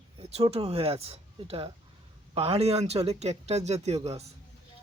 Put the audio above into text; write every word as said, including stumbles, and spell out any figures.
ছোট হয়ে আছে। এটা পাহাড়ি অঞ্চলে ক্যাকটাস জাতীয় গাছ।